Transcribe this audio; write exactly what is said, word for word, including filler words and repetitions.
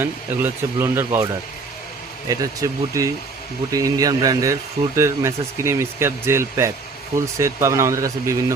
এগুলো হচ্ছে Blender powder. এটা হচ্ছে বুটি, বুটি ইন্ডিয়ান ব্র্যান্ডের ফ্রুটের massage cream scalp gel pack, full set পাবেন আমাদের কাছে বিভিন্ন।